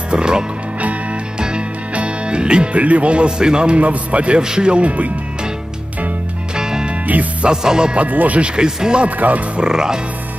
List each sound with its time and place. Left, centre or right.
0.1 s speech: right
2.0 s music: right
2.7 s a man's voice: right
3.3 s speech: right
3.7 s a man's voice: right
4.4 s speech: right
4.8 s speech: right
6.5 s music: right
7.4 s speech: right
8.1 s speech: right
8.4 s speech: right
9.0 s speech: right
9.6 s speech: right